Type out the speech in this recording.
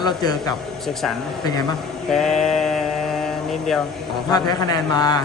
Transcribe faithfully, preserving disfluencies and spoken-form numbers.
เราเจอกับ เสกสรร เป็นไงบ้าง แพ้นิดเดียว อ๋อพลาดแพ้คะแนนมา